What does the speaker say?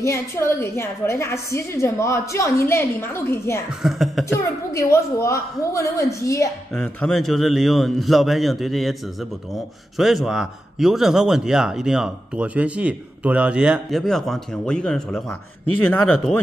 钱，去了都给钱，说的啥稀世珍宝，只要你来，立马都给钱，就是不给我说我问的问题。他们就是利用老百姓对这些知识不懂，所以说啊，有任何问题啊，一定要多学习、多了解，也不要光听我一个人说的话，你去拿着多问。